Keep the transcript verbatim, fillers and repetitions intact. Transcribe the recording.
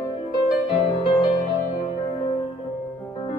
(no speech)